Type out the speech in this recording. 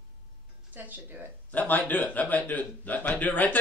That should do it. That might do it. That might do it. That might do it right there.